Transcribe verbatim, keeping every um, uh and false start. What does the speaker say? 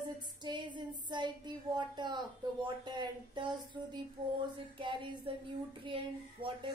It stays inside the water. The water enters through the pores, it carries the nutrient, whatever.